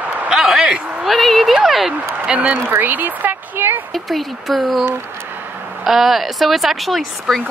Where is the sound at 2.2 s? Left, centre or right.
Right.